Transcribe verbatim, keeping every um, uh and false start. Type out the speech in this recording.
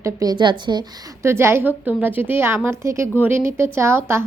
একটা পেজ আছে। তো যাই হোক, তোমরা যদি আমার থেকে ঘড়ি নিতে চাও তাহলে।